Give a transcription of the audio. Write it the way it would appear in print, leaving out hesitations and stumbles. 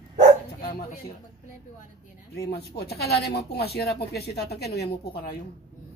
At saka makasira. Magpila ing warranty na? 3 months pu. Tsaka ala naman pung asira pung pyesa i Tatang ken, nung e mu pu karayum.